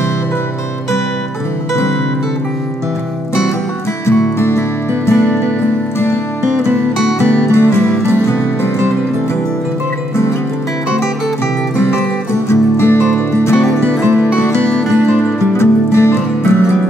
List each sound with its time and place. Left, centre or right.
4.0 s music: left
7.5 s music: left
11.7 s music: left
15.2 s music: left